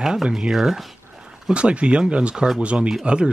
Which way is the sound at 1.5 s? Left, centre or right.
Right.